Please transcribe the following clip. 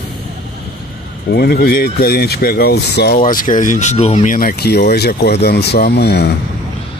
O único jeito da gente pegar o sol, acho que é a gente dormindo aqui hoje, acordando só amanhã.